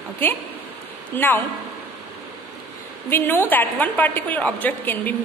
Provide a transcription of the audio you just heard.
Okay. Now we know that one particular object can be